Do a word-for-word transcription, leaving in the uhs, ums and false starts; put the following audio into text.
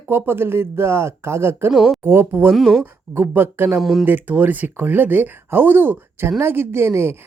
ಕೋಪದಲ್ಲಿದ್ದ ಕಾಗಕ್ಕನು ಕೋಪವನ್ನು ಗುಬ್ಬಕ್ಕನ ಮುಂದೆ ತೋರಿಸಿಕೊಳ್ಳದೆ, ಹೌದು, ಚೆನ್ನಾಗಿದ್ದೇನೆ.